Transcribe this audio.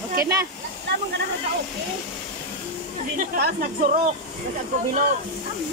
Okay na. Lamang ka na ka okay. Tapos nagsurok. Tapos agkubilog.